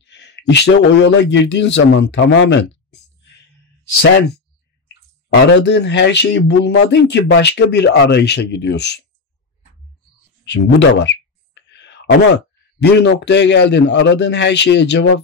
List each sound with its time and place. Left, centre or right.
0.0 s a man's voice: left
5.3 s speech: left
10.4 s a sound: left
12.8 s speech: left